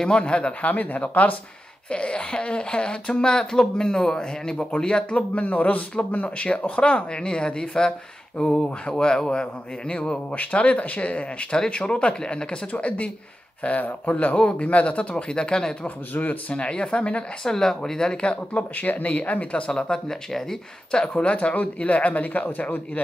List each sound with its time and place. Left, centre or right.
0.1 s speech: left
1.9 s speech: left
10.3 s speech: left
12.7 s speech: left
16.2 s speech: left
16.6 s speech: left
17.5 s speech: centre
18.2 s speech: left
18.6 s speech: left
19.5 s speech: left
19.9 s speech: centre
21.1 s speech: left